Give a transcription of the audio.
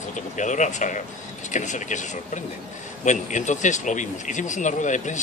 Fotocopiadora, o sea, es que no sé de qué se sorprenden. Bueno, y entonces lo vimos. Hicimos una rueda de prensa.